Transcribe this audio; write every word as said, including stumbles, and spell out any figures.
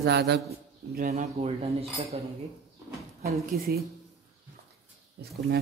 ज़्यादा जो है ना गोल्डन इस पर करूँगी, हल्की सी इसको मैं।